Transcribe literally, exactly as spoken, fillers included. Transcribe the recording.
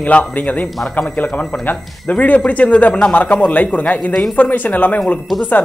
அப்படிங்கிறதையும் மறக்காம கீழே கமெண்ட் பண்ணுங்க. இந்த வீடியோ பிடிச்சிருந்தது அப்படின்னா மறக்காம ஒரு லைக் கொடுங்க. இந்த இன்ஃபர்மேஷன் எல்லாமே உங்களுக்கு புதுசா.